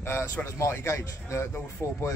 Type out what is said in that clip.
As well as Marty Gage. The all four boys.